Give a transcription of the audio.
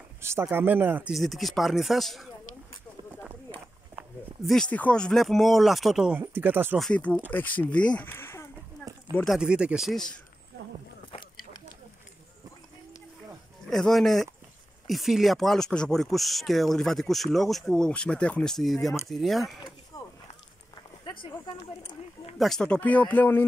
Στα καμένα της Δυτικής Πάρνηθας. Δυστυχώς βλέπουμε όλο αυτό την καταστροφή που έχει συμβεί. Μπορείτε να τη δείτε κι εσείς. Εδώ είναι οι φίλοι από άλλους πεζοπορικούς και ορειβατικούς συλλόγους που συμμετέχουν στη διαμαρτυρία. Εντάξει, το τοπίο πλέον είναι.